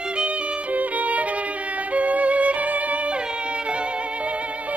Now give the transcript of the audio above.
(no speech)